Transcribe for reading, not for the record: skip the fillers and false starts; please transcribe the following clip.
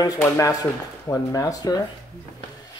One master, one master.